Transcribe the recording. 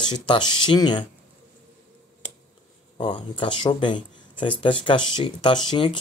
De taxinha, ó, encaixou bem. Essa espécie de taxinha que